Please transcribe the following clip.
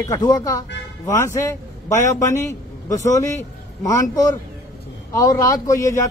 कठुआ का, वहां से बायाबनी, बसोली, महानपुर और रात को ये जाता।